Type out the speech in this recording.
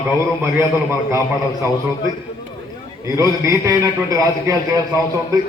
గౌరవ మర్యాదలు మనం కాపాడాల్సిన అవసరం ఉంది. ఈ రోజు నీట్ అయినటువంటి రాజకీయాలు చేయాల్సిన అవసరం ఉంది.